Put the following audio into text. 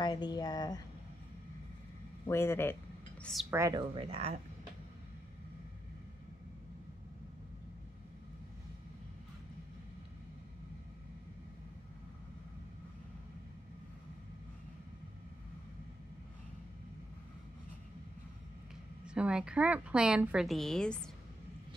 By the way that it spread over that. So my current plan for these